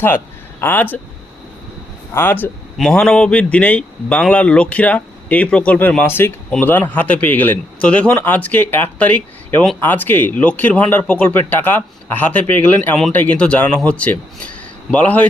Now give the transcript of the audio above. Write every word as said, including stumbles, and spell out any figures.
অর্থাৎ আজ আজ মহানবমীর দিনেই বাংলার লক্ষ্মীরা এই প্রকল্পের মাসিক অনুদান হাতে পেয়ে গেলেন। তো দেখুন, আজকে এক তারিখ এবং আজকেই লক্ষ্মীর ভাণ্ডার প্রকল্পের টাকা হাতে পেয়ে গেলেন, এমনটাই কিন্তু জানানো হচ্ছে। বলা হয়েছে।